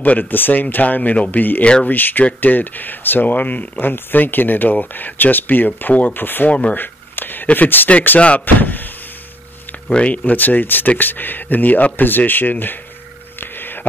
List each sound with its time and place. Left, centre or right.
0.0 s speech: left
1.6 s speech: left
1.9 s speech: left
3.8 s speech: left
6.5 s speech: left
6.8 s a sound: left
7.5 s speech: left
9.8 s speech: left
13.4 s a sound: left